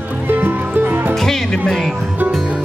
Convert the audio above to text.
Candyman.